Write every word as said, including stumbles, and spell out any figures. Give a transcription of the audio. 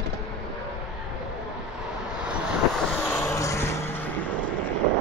(no speech)